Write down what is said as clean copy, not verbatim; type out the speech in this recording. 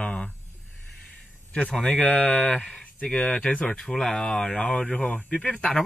啊，这从这个诊所出来啊，然后之后别打着。